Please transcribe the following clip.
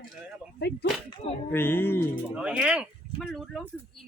เฮ้ย เอาแห้ง มันหลุดลงถึงอี